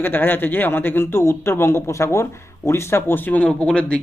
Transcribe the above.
দেখা যাচ্ছে যে আমাদের কিন্তু উত্তর বঙ্গোপসাগর, উড়িষ্যা, পশ্চিমবঙ্গের উপকূলের দিকে।